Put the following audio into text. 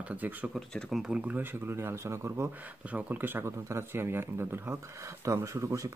অর্থাৎ যেরকম ভুলগুলো হয় সেগুলো নিয়ে আলোচনা করব। তো সকলকে স্বাগত জানাচ্ছি, আমি ইমদাদুল হক। তো আমরা শুরু করছি।